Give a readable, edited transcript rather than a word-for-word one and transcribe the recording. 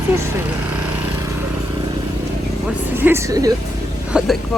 Тішою. Веселішою, адекватною.